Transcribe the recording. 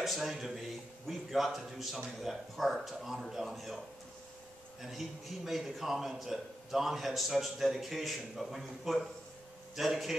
Saying to me, we've got to do something to that park to honor Don Hill. And he made the comment that Don had such dedication, but when you put dedication